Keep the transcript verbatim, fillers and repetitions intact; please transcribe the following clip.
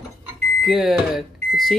Good. Good. See.